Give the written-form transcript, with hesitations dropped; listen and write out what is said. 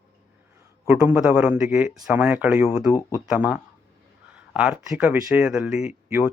ಕುಟುಂಬದವರೊಂದಿಗೆ ಸಮಯ ಕಳೆಯುವುದು ಉತ್ತಮ. ಆರ್ಥಿಕ ವಿಷಯದಲ್ಲಿ.